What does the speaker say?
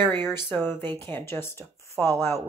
Barrier so they can't just fall out.